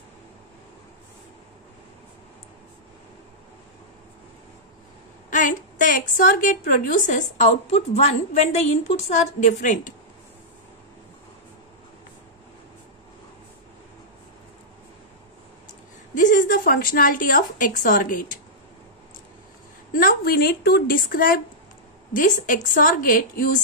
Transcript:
And the XOR gate produces output 1 when the inputs are different. This is the functionality of XOR gate. Now we need to describe this XOR gate using